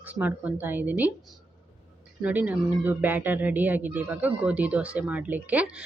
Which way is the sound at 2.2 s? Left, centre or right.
Centre.